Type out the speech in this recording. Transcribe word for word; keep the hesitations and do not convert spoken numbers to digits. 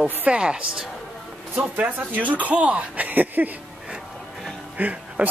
Fast. So fast I can use a car. I'm